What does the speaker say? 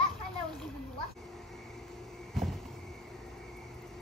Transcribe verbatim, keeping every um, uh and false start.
That time there was even less.